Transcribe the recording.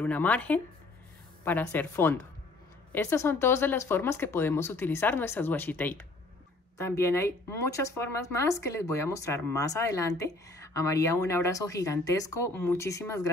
Una margen, para hacer fondo. Estas son dos de las formas que podemos utilizar nuestras washi tape. También hay muchas formas más que les voy a mostrar más adelante. A María un abrazo gigantesco. Muchísimas gracias.